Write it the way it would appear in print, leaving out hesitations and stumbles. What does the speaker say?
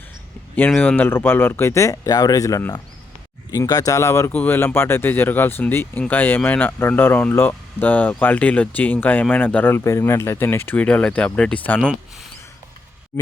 800 రూపాయల వరకు అయితే యావరేజ్లు అన్న. ఇంకా చాలా వరకు వేలంపాట అయితే జరగాల్సి ఉంది. ఇంకా ఏమైనా రెండో రౌండ్లో క్వాలిటీలు వచ్చి ఇంకా ఏమైనా ధరలు పెరిగినట్లయితే నెక్స్ట్ వీడియోలో అయితే అప్డేట్ ఇస్తాను.